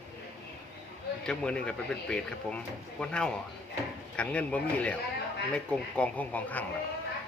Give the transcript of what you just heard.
จักมื้อหนึ่งก็ไปเป็นเปรตครับผม คนเฮา คันเงินบ่มีแล้ว ในกองของกองคลังแล้ว